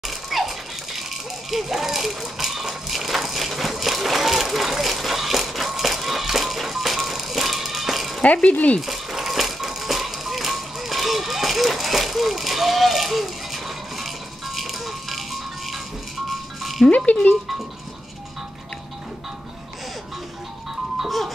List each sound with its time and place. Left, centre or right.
0.1 s a sound: centre
8.2 s speech: left
8.8 s music: centre
16.9 s speech: left
21.0 s music: centre